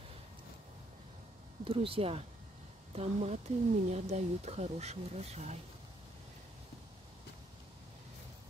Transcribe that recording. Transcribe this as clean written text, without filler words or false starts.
Друзья, томаты у меня дают хороший урожай.